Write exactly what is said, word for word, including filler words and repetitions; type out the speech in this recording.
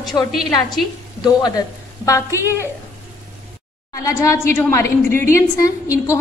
छोटी इलायची दो अदद। बाकी ये मसाला जात, ये जो हमारे इंग्रेडिएंट्स हैं, इनको।